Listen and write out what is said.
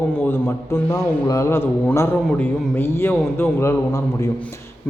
போகும்போது மட்டும்தான் உங்களால் அதை உணர முடியும். மெய்யை வந்து உங்களால் உணர முடியும்.